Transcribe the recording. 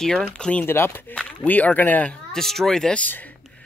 Here, cleaned it up. We are going to destroy this.